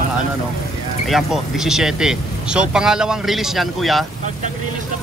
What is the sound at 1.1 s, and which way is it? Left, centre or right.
Speech, centre.